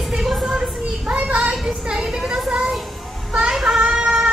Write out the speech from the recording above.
ステゴサウルスにバイバイってしてあげてください。バイバイ。